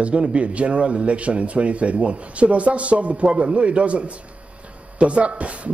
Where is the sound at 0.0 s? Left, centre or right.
Right.